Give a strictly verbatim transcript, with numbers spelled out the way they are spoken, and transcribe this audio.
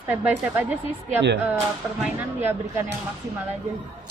Step by step aja sih, setiap Iya. uh, permainan ya berikan yang maksimal aja.